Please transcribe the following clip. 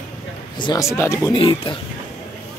Mas é uma cidade bonita.